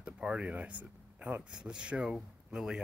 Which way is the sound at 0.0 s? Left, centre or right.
Centre.